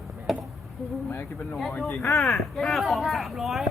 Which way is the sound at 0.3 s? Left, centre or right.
Centre.